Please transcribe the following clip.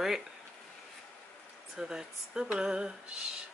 So that's the blush.